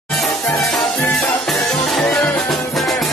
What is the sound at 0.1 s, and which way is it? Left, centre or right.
Music, centre.